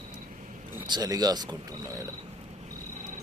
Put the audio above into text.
చలి కాసుకుంటున్నాం ఇక్కడ.